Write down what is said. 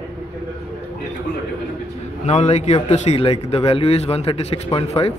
Now like you have to see like the value is 136.5.